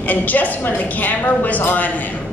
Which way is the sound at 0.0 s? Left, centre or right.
Left.